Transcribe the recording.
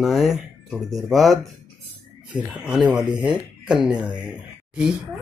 आए थोड़ी देर बाद फिर आने वाली हैं कन्याएं।